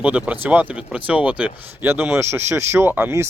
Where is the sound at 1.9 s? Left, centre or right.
Right.